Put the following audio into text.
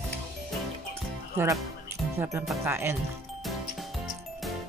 Sarap. Ang sarap ng pagkain.